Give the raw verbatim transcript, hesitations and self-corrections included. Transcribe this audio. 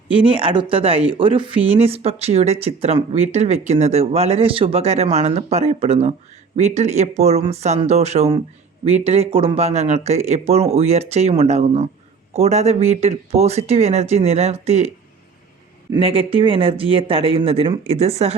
ഇനി അടുത്തതായി ഒരു ഫീനിക്സ് പക്ഷിയുടെ ചിത്രം വീട്ടിൽ വെക്കുന്നത് വളരെ ശുഭകരമാണെന്ന് പറയപ്പെടുന്നു. വീട്ടിൽ എപ്പോഴും സന്തോഷവും വീട്ടിലെ കുടുംബാംഗങ്ങൾക്ക് എപ്പോഴും ഉയർച്ചയും ഉണ്ടാകുന്നു. കൂടാതെ വീട്ടിൽ പോസിറ്റീവ് എനർജി നിലനിർത്തി നെഗറ്റീവ് എനർജിയെ തടയുന്നതിനും ഇത് സഹായിക്കും.